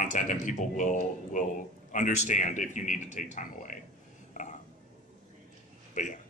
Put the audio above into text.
And people will understand if you need to take time away. But yeah.